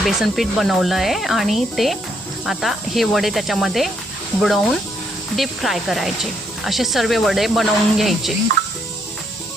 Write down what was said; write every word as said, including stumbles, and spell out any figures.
बेसन पीठ बनवलं आहे आणि ते आता हे वडे त्याच्यामध्ये बुडवून डीप फ्राय करायचे. असे सर्व वडे बनवून घ्यायचे.